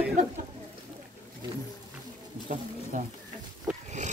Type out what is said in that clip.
Está.